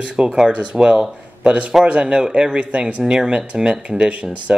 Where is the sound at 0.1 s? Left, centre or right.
Right.